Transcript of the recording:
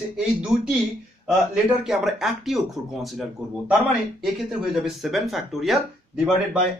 এই দুটি লেটারকে আমরা একটি অক্ষর কনসিডার করব, তার মানে এক্ষেত্রে হয়ে যাবে 7 factorial divided by.